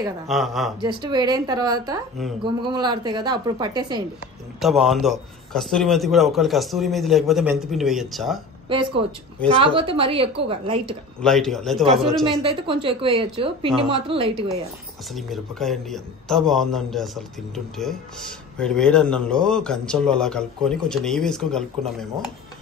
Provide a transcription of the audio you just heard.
కదా, జస్ట్ వేడైన తర్వాత గుమగుమలాడతాయి కదా, అప్పుడు పట్టేసేయండి. ఎంత బాగుందో కస్తూరి మేతి కూడా. ఒకవేళ కస్తూరి మేతి లేకపోతే మెంతి పిండి వేయచ్చా? వేసుకోవచ్చు, కాకపోతే మరీ ఎక్కువగా లైట్ గా. లైట్గా లేకపోతే కసూరి మెంతి అయితే కొంచెం ఎక్కువ వేయచ్చు, పిండి మాత్రం లైట్గా వేయాలి. అసలు ఈ మిరపకాయ అండి ఎంత బాగుందండి అసలు తింటుంటే. వేడి వేడి అన్నంలో కంచంలో అలా కలుపుకొని కొంచెం నెయ్యి వేసుకొని కలుపుకున్నాం మేము.